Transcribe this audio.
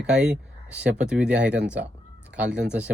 काही शपथविधी आहे त्यांचा, काल त्यांचा.